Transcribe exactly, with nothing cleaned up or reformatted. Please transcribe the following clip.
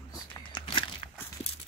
Let's see.